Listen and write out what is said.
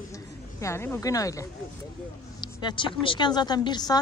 Yani bugün öyle. Ya çıkmışken zaten bir saat.